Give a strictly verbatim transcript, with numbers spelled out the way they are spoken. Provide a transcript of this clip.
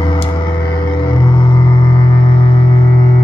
(no speech)